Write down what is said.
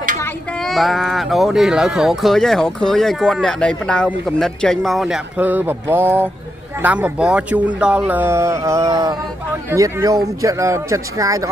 បាទ អូនេះឥឡូវរកឃើញហើយ រកឃើញហើយ គាត់អ្នកដែលផ្ដើមកំណត់ចេញមក អ្នកធ្វើបបរ ដាំបបរជូនដល់ញាតិញោមចិត្តឆ្ងាយ។